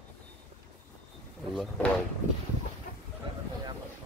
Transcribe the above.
الله أكبر.